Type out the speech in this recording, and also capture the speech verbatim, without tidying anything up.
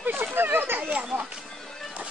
C'est toujours derrière moi.